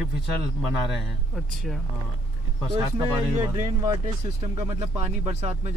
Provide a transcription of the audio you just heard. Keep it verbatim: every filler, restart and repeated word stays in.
Artificial बना रहे हैं। अच्छा। हाँ, बरसात का तो इसमें ये पानी drain water system का मतलब पानी बरसात में।